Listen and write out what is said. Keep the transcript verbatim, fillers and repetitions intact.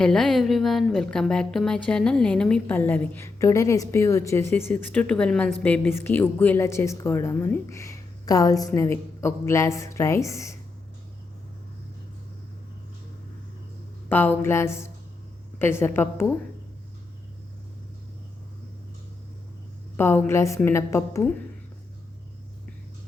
Hello everyone, welcome back to my channel. నేను మీ పల్లవి. Today recipe వచ్చేసి six to twelve months బేబీస్కి ఉగ్గు ఎలా చేసుకోవడం అని. కావాల్సినవి ఒక గ్లాస్ రైస్, పావు గ్లాస్ పెసరపప్పు, పావు గ్లాస్ మినప్పప్పు.